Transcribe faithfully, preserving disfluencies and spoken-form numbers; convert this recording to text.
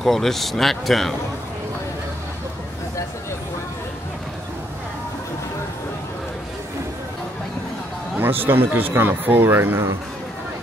Call this Snack Town. My stomach is kind of full right now.